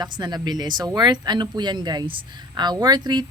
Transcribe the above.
Na nabili. So, worth, ano po yan guys? Worth 3